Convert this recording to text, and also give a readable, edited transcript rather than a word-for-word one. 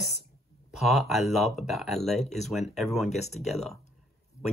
Part I love about Adelaide is when everyone gets together. When